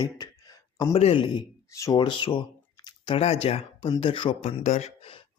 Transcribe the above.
Amreli 1600, Talaja 1515.